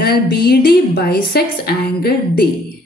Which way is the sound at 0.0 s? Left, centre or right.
Left.